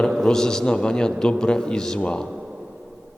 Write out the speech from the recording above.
Rozeznawania dobra i zła.